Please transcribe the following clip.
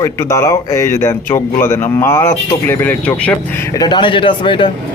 একটু দাঁড়াও। এই যে দেন চোখগুলো দেন, মারাত্মক লেভেলের চোখ শেপ। এটা ডানে যেটা আছে ভাই, এটা?